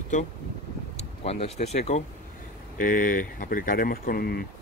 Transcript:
Esto, cuando esté seco, aplicaremos con un